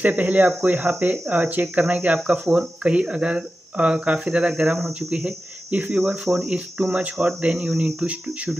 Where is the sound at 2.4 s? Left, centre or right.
Centre.